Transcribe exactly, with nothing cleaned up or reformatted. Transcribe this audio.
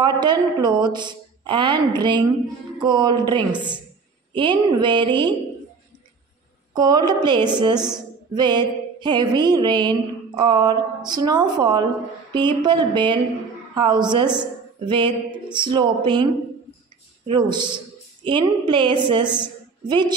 Cotton clothes and drink cold drinks. In very cold places with heavy rain or snowfall, people build houses with sloping roofs. In places which